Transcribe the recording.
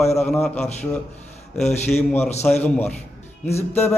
Bayrağına karşı şeyim var, saygım var. Nizip'te.